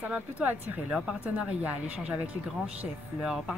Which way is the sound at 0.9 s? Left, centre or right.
Centre.